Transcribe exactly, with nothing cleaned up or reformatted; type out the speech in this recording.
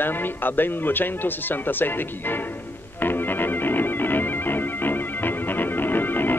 A ben duecentosessantasette chili.